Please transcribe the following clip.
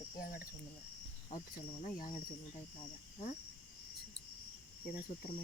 என்கிட்ட சொல்லுங்கள், அவர்கிட்ட சொல்ல வேணாம், என்கிட்ட சொல்லுங்கள், பயப்படாத. ஆ, ஏதாவது சுற்றுற மாதிரி.